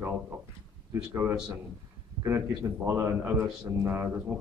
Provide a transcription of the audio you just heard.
Veld, toeskouers en kindertjies met balle en ouers en dis.